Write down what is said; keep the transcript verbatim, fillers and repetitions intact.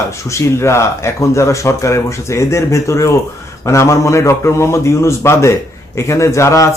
সুশীলরা, এখন যারা সরকারে বসেছে, এদের ভেতরেও মানে আমার মনে হয় ডক্টর মোহাম্মদ ইউনূস বাদে এখানে যারা।